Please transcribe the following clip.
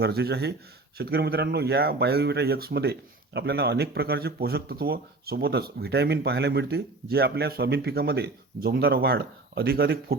गरजेचे आहे. शेतकरी मित्रांनो, या बायोविटा यक्समध्ये आपल्याला अनेक प्रकारचे पोषक तत्व सोबतच व्हिटॅमिन पाहायला मिळते, जे आपल्या सोयाबीन पिकामध्ये जोमदार वाढ, अधिकाधिक फुट.